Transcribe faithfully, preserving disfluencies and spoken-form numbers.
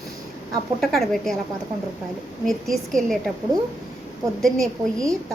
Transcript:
ఆ పుట్టకాడ పెట్టేయాలి పదకొండు రూపాయలు. మీరు తీసుకెళ్ళేటప్పుడు పొద్దున్నే పోయి.